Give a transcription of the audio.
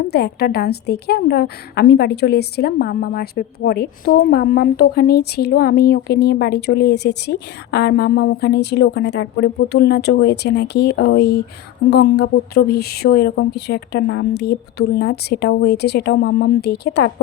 তো একটা ডান্স দেখে আমি বাড়ি চলে এসেছিলাম, মাম্মাম আসবে পরে। তো মাম্মাম তো ওখানেই ছিল, আমি ওকে নিয়ে বাড়ি চলে এসেছি। আর মাম্মাম ওখানেই ছিল। ওখানে তারপরে পুতুল নাচও হয়েছে নাকি, ওই গঙ্গাপুত্র ভীষ্ম এরকম কিছু একটা নাম দিয়ে পুতুল নাচ, সেটাও হয়েছে, সেটাও মাম্মাম দেখে তারপর।